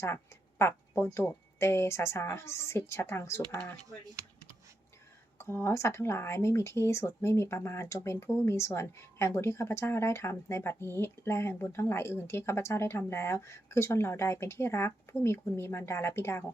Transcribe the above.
Ca pappontu tesāsā sijjhataṃ subhā. ขอสัตว์ทั้งหลายไม่มีที่สุดไม่มีประมาณ จงเป็นผู้มีส่วนแห่งบุญที่ข้าพเจ้าได้ทำในบัดนี้ และแห่งบุญทั้งหลายอื่นที่ข้าพเจ้าได้ทำแล้ว คือชนเหล่าใดเป็นที่รัก ผู้มีคุณ มีมารดาและบิดาของ